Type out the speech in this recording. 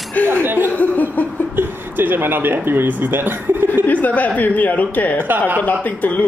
God damn it. JJ might not be happy when he sees that. He's never happy with me, I don't care. I've got nothing to lose.